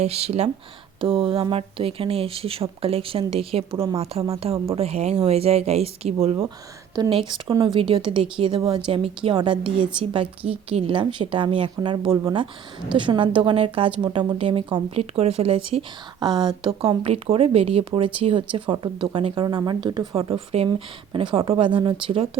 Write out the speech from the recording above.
এসেছিলাম। তো আমার তো এখানে এসে সব কালেকশান দেখে পুরো মাথা মাথা পুরো হ্যাং হয়ে যায় গাইস, কি বলবো। তো নেক্সট কোনো ভিডিওতে দেখিয়ে দেবো যে আমি কি অর্ডার দিয়েছি বা কি কিনলাম, সেটা আমি এখন আর বলবো না। তো সোনার দোকানের কাজ মোটামুটি আমি কমপ্লিট করে ফেলেছি। তো কমপ্লিট করে বেরিয়ে পড়েছি হচ্ছে ফটোর দোকানে, কারণ আমার দুটো ফটো ফ্রেম মানে ফটো বাঁধানো ছিল। তো।